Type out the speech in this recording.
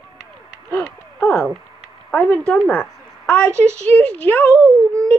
Oh, I haven't done that. I just used yo.